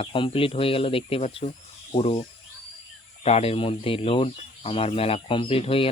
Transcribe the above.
Complete হয়ে গেল, দেখতে পাচ্ছ পুরো টারের মধ্যে লোড, আমার মেলা কমপ্লিট হয়ে গেল।